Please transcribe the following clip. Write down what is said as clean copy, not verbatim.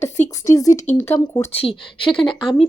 6 digit income করছি, সেখানে আমি।